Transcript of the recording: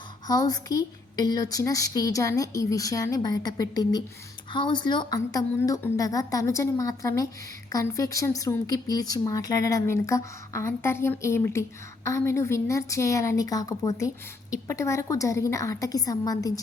హౌస్కి వెళ్లొచ్చిన శ్రీజనే ఈ విషయాన్ని బయటపెట్టింది. హౌస్లో అంతమంది ఉండగా తనుజని మాత్రమే కన్ఫెషన్ రూమ్కి పిలిచి మాట్లాడడం వెనుక ఆంతర్యం ఏమిటి? ఆమెను విన్నర్ చేయాలని కాకపోతే ఇప్పటివరకు జరిగిన ఆటకి సంబంధించి.